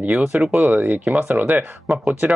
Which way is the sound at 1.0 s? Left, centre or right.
Right.